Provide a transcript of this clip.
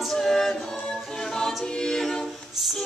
Maintenant, que dire.